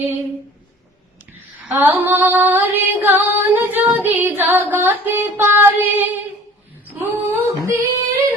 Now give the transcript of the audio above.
আমার গান যদি জাগাতে পারে মুক্তির।